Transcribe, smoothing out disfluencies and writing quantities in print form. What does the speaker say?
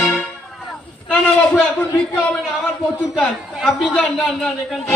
না না বাবু, এখন ভিক্ষা হবে না, আমার প্রচুর কাজ, আপনি যান যান যান এখান থেকে।